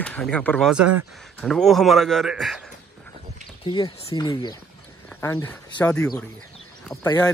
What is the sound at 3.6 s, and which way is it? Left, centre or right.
Speech, centre.